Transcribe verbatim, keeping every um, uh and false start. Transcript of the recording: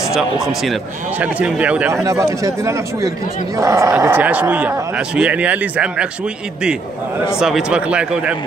ستة وخمسين ألف. شحال قلت لهم بيع ولد عمي؟ حنا باقي شادين على شوية، قلت لهم ثمانية وخمسين. قلت عا شوية عا شوية، يعني اللي زعم معاك شوي يديه. صافي تبارك الله عليك ولد عمي.